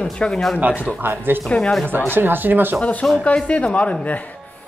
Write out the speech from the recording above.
の近くにあるんで、あ、ちょっと、はい、ぜひとも興味ある人は皆さん一緒に走りましょう。あと紹介制度もあるんで。